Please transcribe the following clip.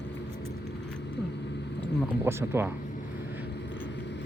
Nakabukas na to ah.